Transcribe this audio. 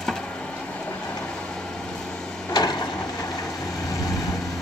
(no speech)